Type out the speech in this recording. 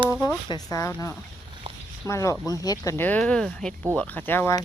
กแต่เช้าเนาะ มาเลาะเบิ่งเห็ดก่อนเด้อ เห็ดปวกเขาเจ้าว่า